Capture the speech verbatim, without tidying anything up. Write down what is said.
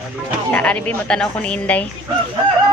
Sa Aribi mo tanaw ko ni Inday.